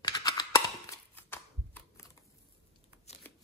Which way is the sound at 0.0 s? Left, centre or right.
Centre.